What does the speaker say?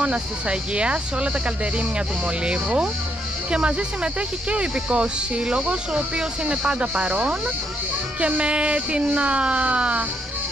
Της Αγίας σε όλα τα καλντερίμια του Μολύβου και μαζί συμμετέχει και ο Ιππικός Σύλλογος, ο οποίος είναι πάντα παρόν και με την